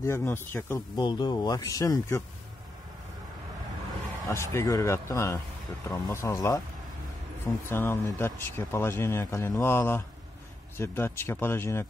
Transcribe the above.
Diagnostika qilib bo'ldi. Вообще ko'p ошибка ko'rib yotdi mana ko'rib turgan bo'lsangizlar. Функциональный датчики положения коленвала, датчика положения.